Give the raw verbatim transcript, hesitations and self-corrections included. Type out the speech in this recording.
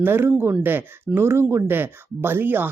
நறுங்குண்ட நொறுங்குண்ட பலியாக.